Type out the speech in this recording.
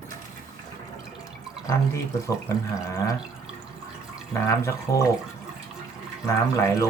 ท่านที่ประสบปัญหา น้ำชักโครก น้ำไหลลง